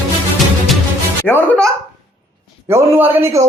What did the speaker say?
ఏమనుకున్నా? ఎవరు నువ్వు అడగ నీకు?